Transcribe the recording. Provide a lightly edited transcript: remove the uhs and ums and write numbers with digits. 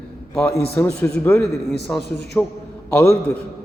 İnsanın sözü böyledir. İnsan sözü çok ağırdır.